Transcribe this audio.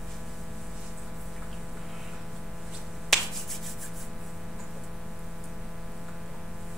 (no speech)